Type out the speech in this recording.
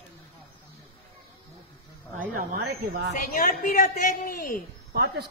Ai, la mare que va. Senyor pirotècnic. Potes.